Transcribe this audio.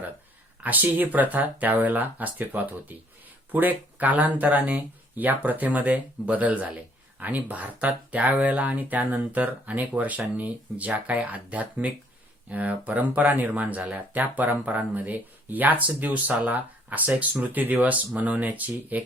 अशी ही प्रथा त्यावेळेला अस्तित्वात होती. पुढे कालांतराने या प्रथेमध्ये बदल झाले आणि भारतात त्यावेळेला आणि त्यानंतर अनेक वर्षांनी ज्या काही आध्यात्मिक परंपरा निर्माण झाल्या, त्या परंपरांमध्ये याच दिवसाला असा एक स्मृती दिवस मनवण्याची एक.